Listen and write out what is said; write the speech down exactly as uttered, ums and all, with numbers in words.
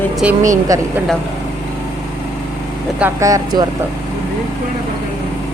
ചെമ്മീൻ കറി കണ്ടോ, കക്ക ഇറച്ചി വറുത്തത്.